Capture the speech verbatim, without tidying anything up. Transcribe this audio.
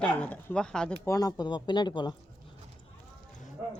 வா, அது போனால் போதும், வா பின்னாடி போகலாம்.